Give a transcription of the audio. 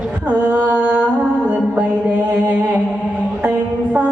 หาเงินใบแดง แต่งฟ้า